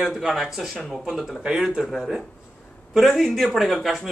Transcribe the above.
அக்செஷன் ஒப்பந்தத்துல கையெழுத்திடுறாரு. பிறகு இந்திய படைகள் காஷ்மீர்.